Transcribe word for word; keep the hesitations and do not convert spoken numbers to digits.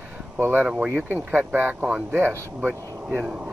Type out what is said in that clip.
We'll let them, well, you can cut back on this, but in.